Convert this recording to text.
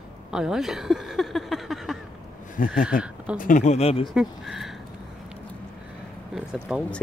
Aye, aye. Don't know what that is. That's a bolt.